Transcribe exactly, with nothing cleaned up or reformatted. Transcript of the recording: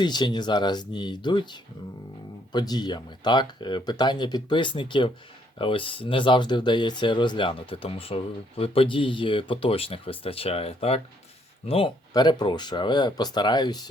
Насичені зараз дні йдуть м, подіями, так? Е, Питання підписників ось не завжди вдається розглянути, тому що подій поточних вистачає, так? Ну, перепрошую, але постараюсь.